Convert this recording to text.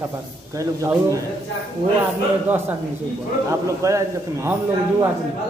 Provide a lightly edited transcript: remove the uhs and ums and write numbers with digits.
कई लोग और वो आदमी है 10 आदमी से ऊपर। आप लोग कई आदमी जख्मी? हम लोग 2 आदमी।